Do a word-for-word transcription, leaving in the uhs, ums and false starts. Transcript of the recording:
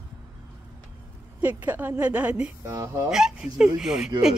Nagkaan na, Daddy. Uh huh. She's really doing good.